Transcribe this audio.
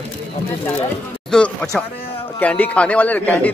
तो अच्छा कैंडी खाने वाले, कैंडी।